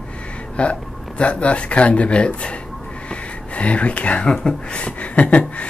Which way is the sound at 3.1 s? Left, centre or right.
Left.